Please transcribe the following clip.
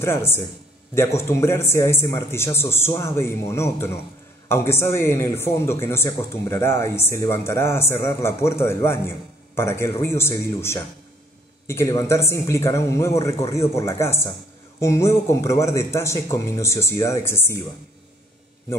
De acostumbrarse a ese martillazo suave y monótono, aunque sabe en el fondo que no se acostumbrará y se levantará a cerrar la puerta del baño para que el ruido se diluya, y que levantarse implicará un nuevo recorrido por la casa, un nuevo comprobar detalles con minuciosidad excesiva. No.